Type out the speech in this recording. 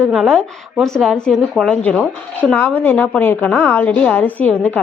ஒரு சில அரிசி வந்து குழஞ்சிரும். ஸோ நான் வந்து என்ன பண்ணியிருக்கேன்னா, ஆல்ரெடி அரிசியை வந்து